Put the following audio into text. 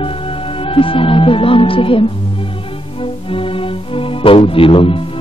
He said I belonged to him. Paul Dillon.